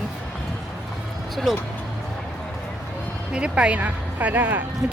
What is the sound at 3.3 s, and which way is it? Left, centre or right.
Speech, centre.